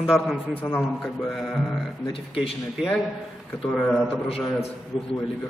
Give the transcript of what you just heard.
Стандартным функционалом как бы Notification API, которая отображает в углу или вверху.